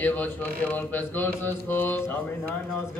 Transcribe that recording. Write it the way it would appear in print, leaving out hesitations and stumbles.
Եւ ոչ ոք է որպէս գործս քո։ Զամենայն ազգս։